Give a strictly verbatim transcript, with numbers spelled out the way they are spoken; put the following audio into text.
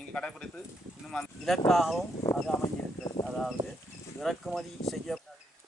கடைபிடித்து இன்னும் அந்த இலக்காகவும் அது அமைஞ்சிருக்கிறது. அதாவது இறக்குமதி செய்ய.